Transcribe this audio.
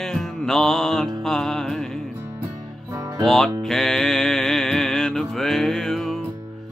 Cannot hide? What can avail?